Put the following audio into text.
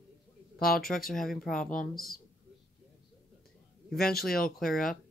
Plow trucks are having problems. Eventually it'll clear up.